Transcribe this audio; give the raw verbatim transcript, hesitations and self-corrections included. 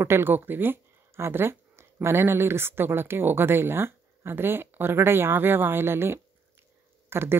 ಹೋಟೆಲ್ಗೆ ಹೋಗ್ತೀವಿ. ಆದರೆ ಮನೆಯಲ್ಲಿ ರಿಸ್ಕ್ ತೊಗೊಳಕ್ಕೆ ಹೋಗೋದೇ ಇಲ್ಲ. ಆದರೆ ಹೊರಗಡೆ ಯಾವ್ಯಾವ ಆಯಿಲಲ್ಲಿ ಕರ್ದಿ.